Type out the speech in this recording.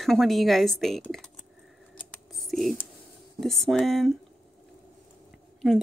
What do you guys think? Let's see. This one.